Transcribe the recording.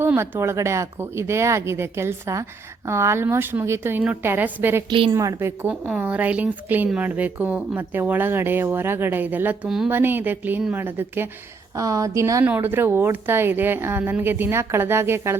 ಮತ್ತು ಒಳಗಡೆ ಹಾಕು, ಇದೇ ಆಗಿದೆ ಕೆಲಸ. ಆಲ್ಮೋಸ್ಟ್ ಮುಗೀತು. ಇನ್ನು ಟೆರೆಸ್ ಬೇರೆ ಕ್ಲೀನ್ ಮಾಡಬೇಕು, ರೈಲಿಂಗ್ಸ್ ಕ್ಲೀನ್ ಮಾಡಬೇಕು, ಮತ್ತು ಒಳಗಡೆ ಹೊರಗಡೆ ಇದೆಲ್ಲ ತುಂಬಾ ಇದೆ ಕ್ಲೀನ್ ಮಾಡೋದಕ್ಕೆ. ದಿನ ನೋಡಿದ್ರೆ ಓಡ್ತಾ ಇದೆ. ನನಗೆ ದಿನ ಕಳೆದಾಗೆ.